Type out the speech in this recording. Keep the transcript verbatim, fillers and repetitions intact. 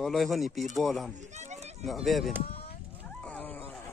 Loi hon ipi bol ham nga ve vin.